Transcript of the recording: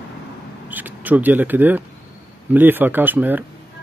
شكل الثوب ديالها كداير، مليفه كاشمير.